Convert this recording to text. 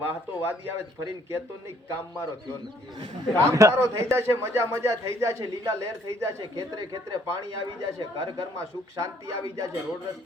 વાહતો વાદી આવે તો ફરીને કહેતો નહીં કામ મારો થયો નથી. કામ મારો થઈ જશે, મજા મજા થઈ જશે, લીલા લહેર થઈ જશે, ખેતરે ખેતરે પાણી આવી જશે, ઘર ઘરમાં સુખ શાંતિ આવી જશે, રોડ રસ્તા.